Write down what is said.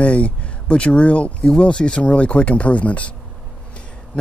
Me, but you will see some really quick improvements.